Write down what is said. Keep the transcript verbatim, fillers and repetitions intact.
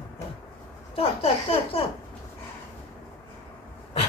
Stop, stop, stop, stop.